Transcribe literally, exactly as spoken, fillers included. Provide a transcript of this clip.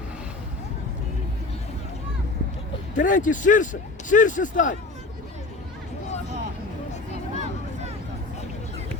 Терентій, ширше, ширше стань!